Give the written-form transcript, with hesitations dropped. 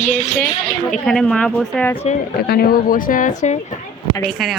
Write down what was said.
দিয়েছে। এখানে মা বসে আছে, এখানে ও বসে আছে, আর এখানে।